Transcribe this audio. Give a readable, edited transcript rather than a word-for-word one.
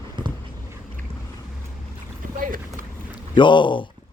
야.